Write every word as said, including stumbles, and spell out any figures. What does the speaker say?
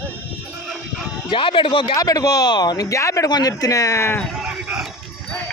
Gap పెట్టుకో, gap పెట్టుకో, నీకు గ్యాప్ పెట్టుకో అని చెప్తున్నా.